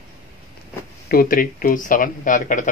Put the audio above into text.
2327. இது அதுக்கு அடுத்த.